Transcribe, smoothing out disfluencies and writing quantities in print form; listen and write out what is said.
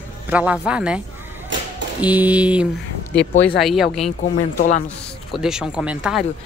Pra lavar, né? E depois aí alguém comentou lá, deixou um comentário.